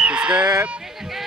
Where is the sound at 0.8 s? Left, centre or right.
Centre.